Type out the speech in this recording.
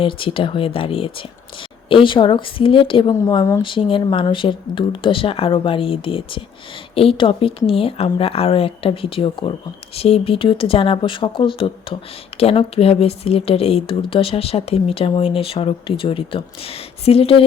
ছিটা হয়ে দাঁড়িয়েছে। এই সড়ক সিলেট এবং ময়মনসিংহের মানুষের দুর্দশা আরও বাড়িয়ে দিয়েছে। এই টপিক নিয়ে আমরা আরও একটা ভিডিও করব। সেই ভিডিওতে জানাবো সকল তথ্য, কেন কিভাবে সিলেটের এই দুর্দশার সাথে মিঠামইনের সড়কটি জড়িত। সিলেটের।